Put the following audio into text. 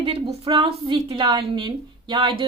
Bu Fransız ihtilalinin yaydığı